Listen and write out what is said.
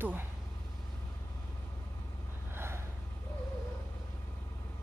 Tu.